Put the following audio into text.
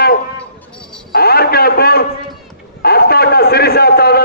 RK bulls Attota Sirisha Chowdary.